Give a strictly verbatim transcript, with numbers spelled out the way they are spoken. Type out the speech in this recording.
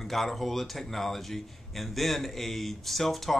Got a hold of technology, and then a self-taught